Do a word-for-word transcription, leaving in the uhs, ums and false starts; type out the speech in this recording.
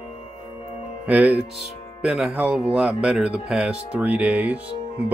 It's been a hell of a lot better the past three days.